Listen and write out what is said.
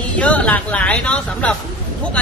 เยอะหลากหลายเนาะสำหรับทุก